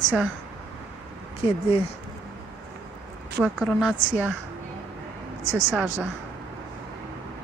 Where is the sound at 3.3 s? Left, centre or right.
Centre.